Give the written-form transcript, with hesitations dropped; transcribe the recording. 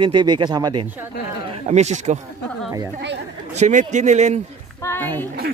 TV kasama din. Misis ko. Ayan. Si Miss Jinilyn. Hi.